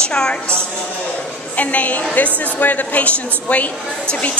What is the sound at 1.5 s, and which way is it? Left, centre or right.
A woman's voice, left.